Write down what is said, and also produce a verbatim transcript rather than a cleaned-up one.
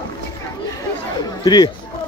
Три.